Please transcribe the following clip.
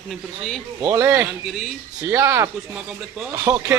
Ini bersih. Boleh. Kanan kiri. Siap. Buku semua komplit, Bos. Oke.